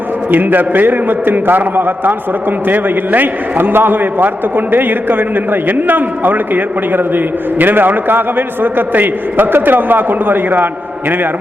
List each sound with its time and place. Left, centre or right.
0.3 s a man's voice: right